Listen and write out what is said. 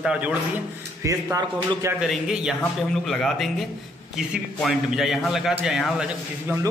तार जोड़ दिए। फेस तार को हम लोग क्या करेंगे, यहाँ पे हम लोग लगा देंगे किसी भी पॉइंट में, या यहाँ लगा दिया, यहाँ लगा, किसी भी हम लोग।